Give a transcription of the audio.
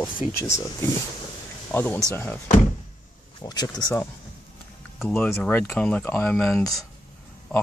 Features that the other ones don't have. Well, check this out. Glows red, kind of like Iron Man's.